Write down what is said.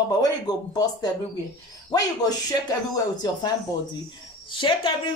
But when you go bust everywhere, when you go shake everywhere with your fine body, shake everywhere.